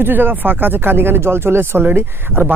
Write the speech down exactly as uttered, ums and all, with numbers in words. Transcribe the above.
কিছু জায়গা ফাঁকা আছে, কানি কানি জল চলে এসেছে অলরেডি। আর।